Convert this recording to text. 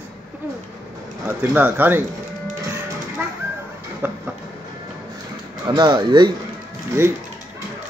తిన్నా కానీ అన్న. ఏయ్ ఏయ్.